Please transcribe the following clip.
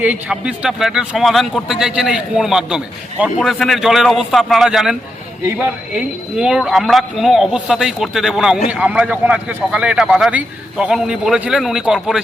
এই 26টা ফ্ল্যাটের সমাধান করতে চাইছেন এই কুয়োর মাধ্যমে। কর্পোরেশনের জলের অবস্থা আপনারা জানেন। এইবার এই কুয়োর আমরা কোনো অবস্থাতেই করতে দেব না। আমরা যখন আজকে সকালে এটা বাধা দিই, তখন উনি বলেছিলেন উনি কর্পোরেশন।